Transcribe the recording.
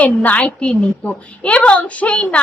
Nightie নিত এবং সেই।